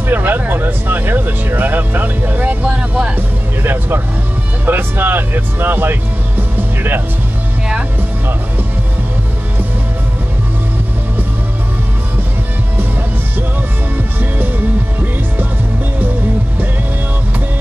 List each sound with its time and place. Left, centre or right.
0.1 s speech: right
2.6 s speech: right
3.2 s speech: right
6.5 s music: right